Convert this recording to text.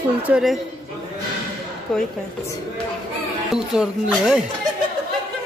फुलचोरे कोही पाइन्छ। फुल चोर्ने है।